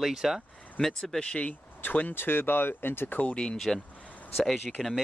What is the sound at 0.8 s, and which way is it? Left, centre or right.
Speech, centre.